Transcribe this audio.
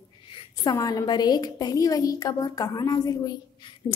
सवाल नंबर 1, पहली वही कब और कहाँ नाजिल हुई?